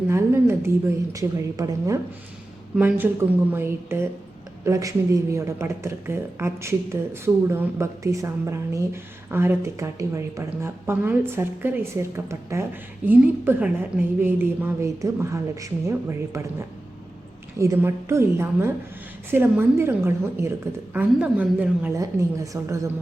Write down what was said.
நல்லெண்ணெய் தீபம் ஏற்றி வழிபடுங்க. மஞ்சள் குங்குமம் இட்டு லக்ஷ்மி தேவியோட படத்திற்கு அர்ச்சித்து சூடம், பக்தி சாம்பிராணி ஆரத்தி காட்டி வழிபடுங்க. பால், சர்க்கரை சேர்க்கப்பட்ட இனிப்புகளை நைவேத்தியமாக வைத்து மகாலட்சுமியை வழிபடுங்க. இது மட்டும் இல்லாமல் சில மந்திரங்களும் இருக்குது. அந்த மந்திரங்களை நீங்கள் சொல்கிறது.